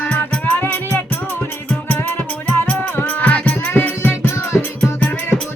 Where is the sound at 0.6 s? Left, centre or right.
Left.